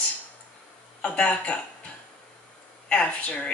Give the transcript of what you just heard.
A backup after.